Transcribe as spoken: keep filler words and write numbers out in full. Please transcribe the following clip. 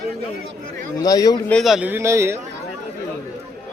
नाही, एवढी लय झालेली नाही.